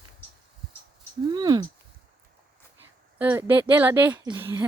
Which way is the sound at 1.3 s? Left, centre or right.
Centre.